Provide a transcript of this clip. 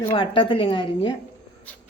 ഇത് വട്ടത്തിലിങ്ങ് അരിഞ്ഞ്.